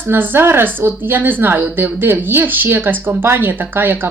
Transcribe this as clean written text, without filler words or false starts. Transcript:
На зараз, от я не знаю, де є ще якась компанія така, яка.